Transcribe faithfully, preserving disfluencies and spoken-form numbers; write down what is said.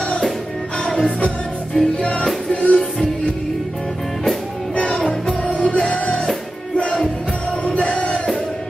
I was much too young to see. Now I'm older, growing older.